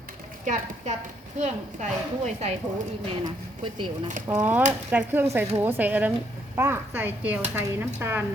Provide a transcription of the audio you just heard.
จัดเครื่องใส่ถ้วยใส่โถอีกแน่นะก๋วยเตี๋ยวนะ อ๋อจัดเครื่องใส่โถใส่อะไรป้า ใส่เจลใส่น้ำตาล